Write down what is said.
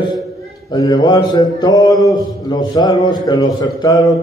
A llevarse todos los salvos que lo aceptaron.